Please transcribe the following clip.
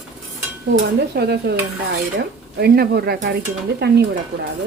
பூ வந்து சொத சொதண்டா ஆயிரும். எண்ணெய் போடுற கறிக்கு வந்து தண்ணி விடக்கூடாது.